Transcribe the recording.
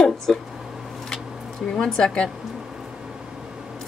Give me 1 second.